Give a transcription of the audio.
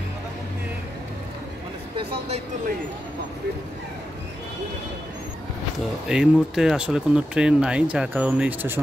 তো এই মুহূর্তে আসলে কোনো ট্রেন নাই, যার কারণে স্টেশন।